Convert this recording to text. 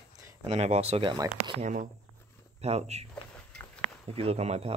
And then I've also got my camo pouch. If you look on my pouch,